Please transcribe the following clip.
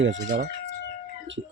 ঠিক আছে, দাঁড়া। ঠিক।